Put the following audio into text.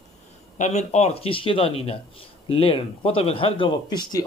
Emin art kişki da nine. Learn. Qutabin her gava pişti.